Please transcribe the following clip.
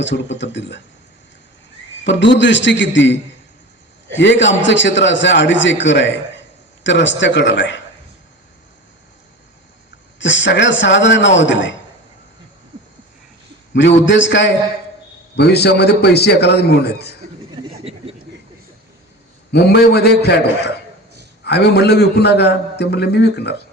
सोडपत्र दिलं. पण दूरदृष्टी किती! एक आमचं क्षेत्र असं आहे, 2.5 एकर आहे, ते रस्त्याकडेला आहे. ते सगळ्या 6 जणांना नाव दिलंय. म्हणजे उद्देश काय? भविष्यामध्ये पैसे एकालाच मिळू नयेत. मुंबईमध्ये एक फ्लॅट होता. आम्ही म्हणलं विकू नका. ते म्हणलं मी विकणार.